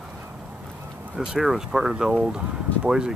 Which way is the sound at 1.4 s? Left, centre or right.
Centre.